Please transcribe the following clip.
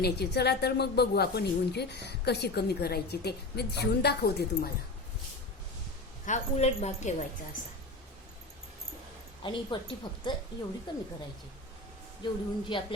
याची. चला तर मग बघू आपण ही उंची कशी कमी करायची ते मी शिवून दाखवते तुम्हाला. हा उलट भाग ठेवायचा असा आणि ही पट्टी फक्त एवढी कमी करायची, जेवढी उंची आपल्या.